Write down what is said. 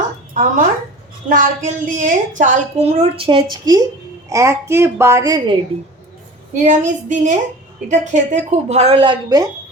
আমার নারকেল দিয়ে চাল কুমড়োর ছেঁচকি একেবারে রেডি। নিরামিষ দিনে এটা খেতে খুব ভালো লাগবে।